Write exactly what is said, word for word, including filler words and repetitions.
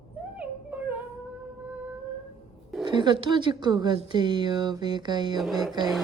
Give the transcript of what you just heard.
배가 터질 것 같아요. 배가요, 배가요.